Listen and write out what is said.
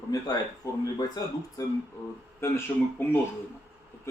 Пам'ятаєте, в формулі бойця дух — це те, на що ми помножуємо. Тобто